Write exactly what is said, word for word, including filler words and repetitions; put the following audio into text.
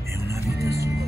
È una vita sola.